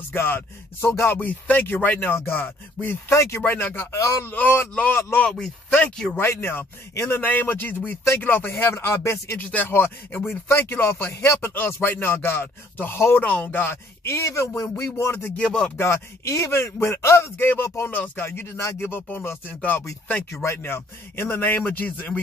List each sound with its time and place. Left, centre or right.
0.1 s speech: left
4.0 s speech: left
4.3 s speech: left
5.9 s speech: centre
6.1 s speech: left
9.4 s speech: left
13.2 s speech: centre
13.5 s speech: left
15.1 s speech: left
15.4 s speech: centre
15.8 s speech: left